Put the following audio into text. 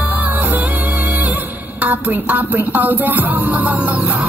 I bring all the.